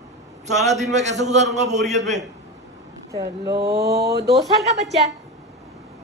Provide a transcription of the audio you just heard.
सारा दिन मैं कैसे गुजारूंगा बोरियत में? चलो, 2 साल का बच्चा है।